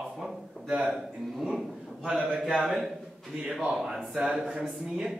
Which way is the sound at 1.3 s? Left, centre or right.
Centre.